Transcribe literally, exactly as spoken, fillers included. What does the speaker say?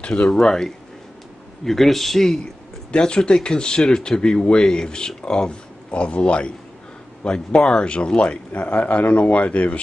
To the right, you're gonna see that's what they consider to be waves of, of light, like bars of light. I, I don't know why they've